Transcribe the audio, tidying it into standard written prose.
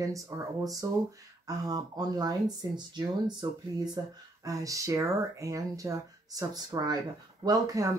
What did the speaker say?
Are also online since June, so please share and subscribe. Welcome.